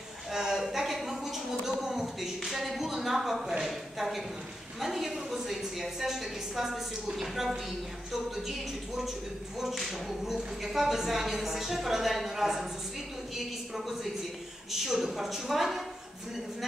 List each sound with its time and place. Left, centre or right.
0.3 s a sound: centre
4.7 s a woman's voice: centre
13.7 s a woman's voice: centre